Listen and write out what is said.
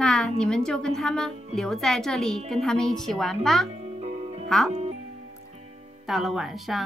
那你们就跟他们留在这里，跟他们一起玩吧。好，到了晚上。